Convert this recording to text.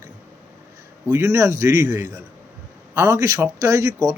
ওই জন্যে আজ দেরি হয়ে গেল। আমাকে সপ্তাহে যে কত।